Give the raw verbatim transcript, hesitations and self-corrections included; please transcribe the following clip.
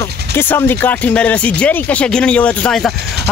किस्म दी काठी मिल वैसी, जेरी कशे गिननी होवे तुसां।